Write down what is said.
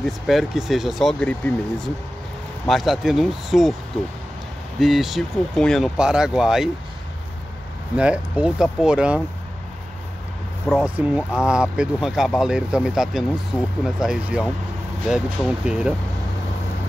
Espero que seja só gripe mesmo. Mas está tendo um surto de chikungunya no Paraguai, né? Ponta Porã, próximo a Pedro Juan Caballero, também está tendo um surto nessa região, né, de fronteira.